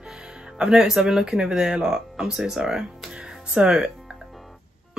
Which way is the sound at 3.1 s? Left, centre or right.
Right.